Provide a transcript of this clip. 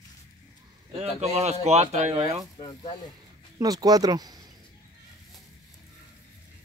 Eran como unos 4, digo yo. Unos 4.